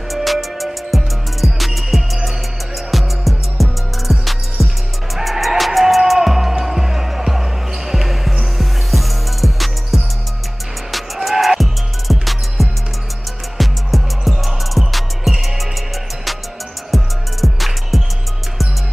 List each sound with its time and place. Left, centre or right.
0.1 s music: centre
16.9 s music: centre